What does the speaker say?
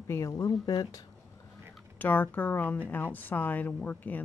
Be a little bit darker on the outside and work in.